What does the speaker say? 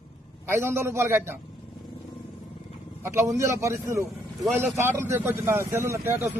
500 రూపాయలు కట్టినా. అట్లా ఉంది ఇలా పరిస్థితులు. ఇవాళ స్టార్టర్లు తెచ్చుకొచ్చిన సెల్లుల స్టేటస్.